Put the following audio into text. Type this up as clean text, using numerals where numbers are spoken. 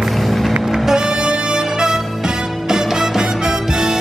(no speech)